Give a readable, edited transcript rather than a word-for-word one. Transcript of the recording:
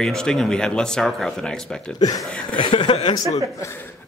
Interesting, and we had less sauerkraut than I expected. Excellent.